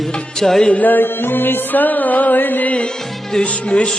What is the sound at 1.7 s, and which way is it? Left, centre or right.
Music, left.